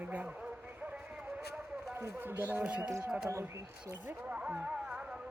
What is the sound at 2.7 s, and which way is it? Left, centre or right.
Speech, centre.